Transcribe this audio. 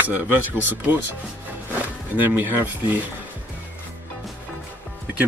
Vertical support, and then we have the